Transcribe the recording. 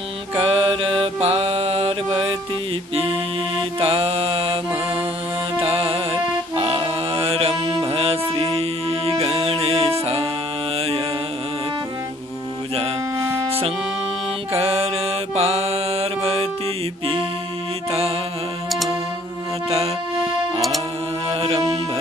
शङ्कर पार्वती पिता माता आरम्भ श्री गणेशाय पूजा। शङ्कर पार्वती पिता माता आरम्भ।